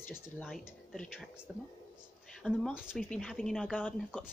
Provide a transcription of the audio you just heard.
Just a light that attracts the moths. And the moths we've been having in our garden have got